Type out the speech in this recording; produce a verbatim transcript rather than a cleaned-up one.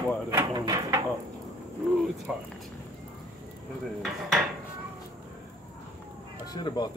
Why it warms up. Ooh, it's hot. It is. I should have bought